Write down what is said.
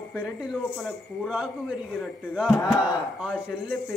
పెరటి లోపల కూరాకు పెరిగినట్టుగా ఆ చెల్లె.